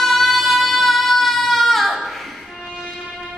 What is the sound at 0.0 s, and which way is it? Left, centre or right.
Singing, centre.